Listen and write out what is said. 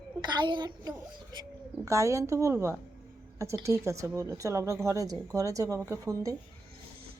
গাড়ি আনতে। গাড়ি আনতে বলবা? আচ্ছা ঠিক আছে, বলো। চলো আমরা ঘরে যাই, ঘরে যাই বাবাকে ফোন দিই।